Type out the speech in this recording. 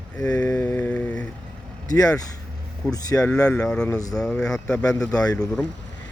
Diğer kursiyerlerle aranızda ve hatta ben de dahil olurum.